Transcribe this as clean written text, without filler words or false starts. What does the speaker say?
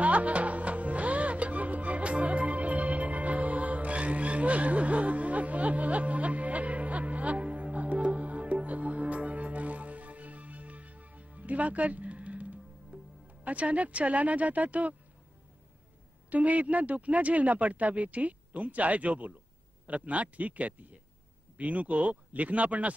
दिवाकर अचानक चला ना जाता तो तुम्हें इतना दुख ना झेलना पड़ता बेटी। तुम चाहे जो बोलो, रत्ना ठीक कहती है। बीनू को लिखना पढ़ना।